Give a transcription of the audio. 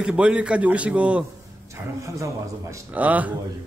이렇게 멀리까지 오시고. 잘 항상 와서 맛있게 먹어가지고.